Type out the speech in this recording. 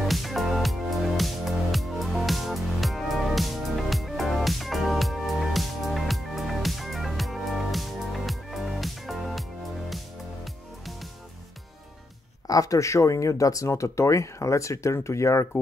After showing you that's not a toy, let's return to the Arakoola